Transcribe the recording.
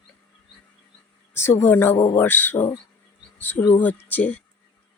শুভ নববর্ষ শুরু হচ্ছে।